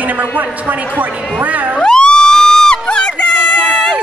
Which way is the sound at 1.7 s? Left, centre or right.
Centre.